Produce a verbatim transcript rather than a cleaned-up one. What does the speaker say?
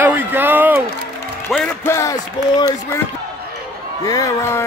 There we go. Way to pass, boys. Way to Yeah, Ryan.